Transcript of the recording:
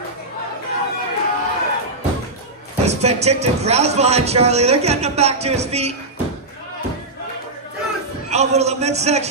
This Penticton crowd's behind Charlie. They're getting him back to his feet. Elbow to the midsection.